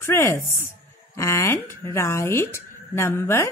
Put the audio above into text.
Trace and write number.